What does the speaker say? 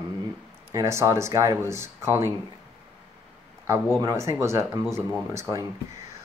And I saw this guy that was calling a woman, I think it was a Muslim woman, was calling